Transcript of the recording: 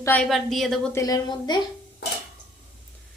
এবার দিয়ে দেবো তেলের মধ্যে।